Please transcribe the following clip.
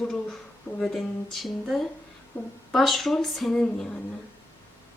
Bu ruh bu bedenin içinde. Bu başrol senin yani.